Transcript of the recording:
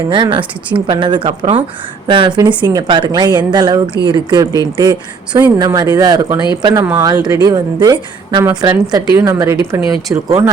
நான் ஸ்டிச்சிங் பண்ணதுக்கப்புறம் ஃபினிஷிங்கை பாருங்களேன் எந்த அளவுக்கு இருக்குது அப்படின்ட்டு. ஸோ இந்த மாதிரி தான் இருக்கணும். இப்போ நம்ம ஆல்ரெடி வந்து நம்ம ஃப்ரண்ட் தட்டியும் நம்ம ரெடி பண்ணி வச்சுருக்கோம்.